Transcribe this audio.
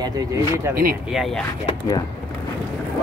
Ya, itu ini. Iya. Ya.